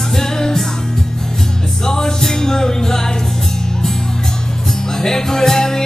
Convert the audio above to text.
Distance, I saw a shimmering light. My head grew heavy.